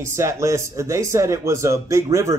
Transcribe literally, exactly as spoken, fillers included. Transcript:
Set list. They said it was a big river.